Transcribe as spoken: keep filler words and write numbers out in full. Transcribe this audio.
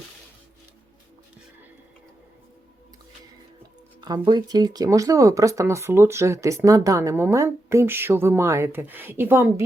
Аби тільки, можливо, ви просто насолоджуєтесь на даний момент тим, що ви маєте. І вам